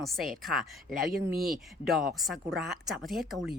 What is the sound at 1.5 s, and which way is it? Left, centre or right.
Speech, centre.